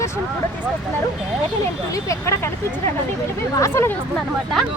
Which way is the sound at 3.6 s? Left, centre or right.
Left.